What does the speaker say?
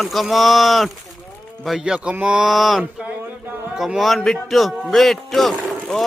Come on भैया, come on come on, Bittu Bittu.